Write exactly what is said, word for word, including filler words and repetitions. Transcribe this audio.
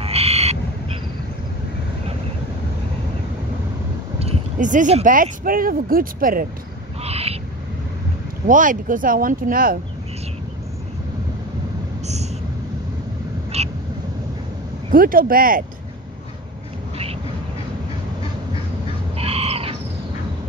Is this a bad spirit or a good spirit? Why? Because I want to know. Good or bad?